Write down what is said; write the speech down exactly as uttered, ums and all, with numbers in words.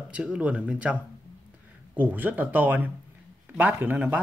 Chữ luôn ở bên trong. Củ rất là to nhé. Bát của nó là bát.